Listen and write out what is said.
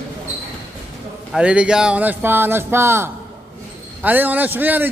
Allez les gars, on lâche pas, on lâche pas. Allez, on lâche rien les